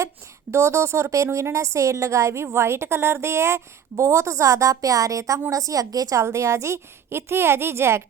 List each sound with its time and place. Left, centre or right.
0.5 s a woman's voice: right